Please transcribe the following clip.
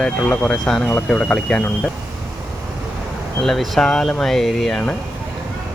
ആയിട്ടുള്ള കുറേ സാധനങ്ങളൊക്കെ ഇവിടെ കളിക്കാനുണ്ട്. നല്ല വിശാലമായ ഏരിയയാണ്.